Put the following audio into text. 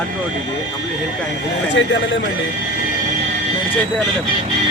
Road ఇది complete help. నడిచి అయితే వెళ్ళలేమండి, నడిచి అయితే వెళ్ళలేము.